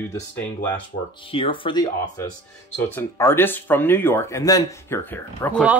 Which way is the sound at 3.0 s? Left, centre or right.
Centre.